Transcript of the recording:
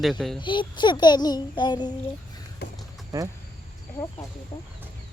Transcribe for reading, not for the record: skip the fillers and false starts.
દેખાય? તેની કરી. હે?